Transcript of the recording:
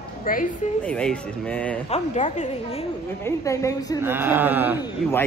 Racist? They racist, man. I'm darker than you. If anything, they should have been me. You white.